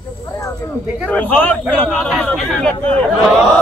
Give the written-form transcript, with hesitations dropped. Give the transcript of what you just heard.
జోహార్ తెలంగాణ అమరవీరులకు.